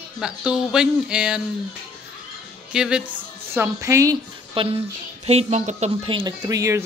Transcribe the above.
ដាក់ទូវិញ and give it some paint. ប៉ុន paint បងក៏ទំ paint like 3 years.